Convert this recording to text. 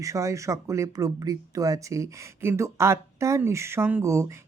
বিষয় সকলে প্রবৃত্ত আছে, কিন্তু আত্মা নিঃসঙ্গ।